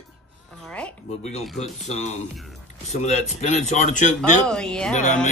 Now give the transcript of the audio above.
All right. But we're going to put some of that spinach artichoke dip. Oh, yeah. That I